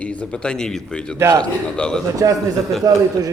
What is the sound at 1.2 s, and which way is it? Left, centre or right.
Speech, right.